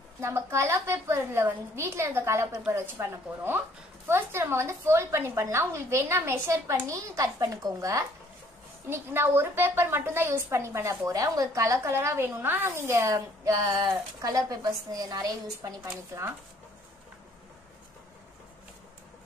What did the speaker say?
நம்ம கலர் பேப்பர்ல வந்து வீட்டில் இருக்க கலர் பேப்பர் வச்சு பண்ண போறோம். ஃபர்ஸ்ட் நம்ம வந்து ஃபோல்ட் பண்ணி பண்ணலாம். உங்களுக்கு வேணா மெஷர் பண்ணி கட் பண்ணிக்கோங்க. இன்னைக்கு நான் ஒரு பேப்பர் மட்டும் தான் யூஸ் பண்ணி பண்ண போறேன். உங்களுக்கு கலர் கலரா வேணும்னா நீங்க கலர் பேப்பர்ஸ் நிறைய யூஸ் பண்ணி பண்ணிக்கலாம்.